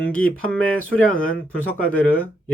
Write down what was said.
분기 판매 수량은 분석가들의